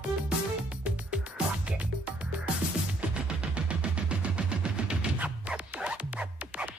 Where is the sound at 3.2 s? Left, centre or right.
Right.